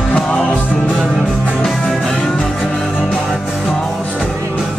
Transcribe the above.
Cost of living, ain't nothing like the cost of living.